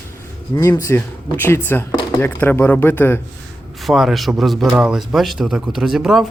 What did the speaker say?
Німці, учіться, як треба робити фари, щоб розбирались. Бачите, отак от розібрав.